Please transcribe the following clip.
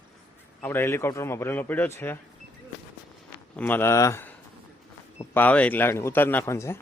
આપણે હેલિકોપ્ટરમાં ભરેલો પડ્યો છે. અમારા પપ્પા આવે એટલે આગળ ઉતારી નાખવાનું છે.